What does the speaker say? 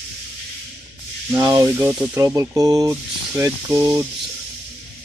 Now we go to trouble codes, red codes.